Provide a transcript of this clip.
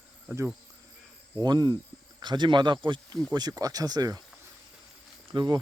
아주 온 가지마다 꽃이 꽉 찼어요. 그리고.